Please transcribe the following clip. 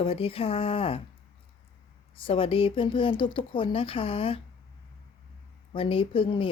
วัสดีค่ะ สวัสดีเพื่อนๆทุกๆคนนะคะ วันนี้เพิ่งมี